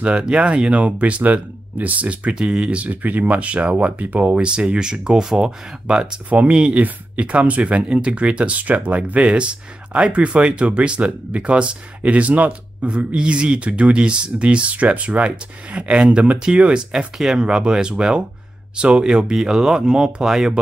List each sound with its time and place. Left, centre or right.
0.0 s speech: right
2.3 s speech: centre
4.4 s speech: centre
6.3 s speech: right
17.2 s speech: centre